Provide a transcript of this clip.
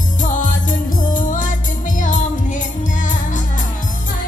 พอจนหัวจึงไม่ยอมเห็นหน้า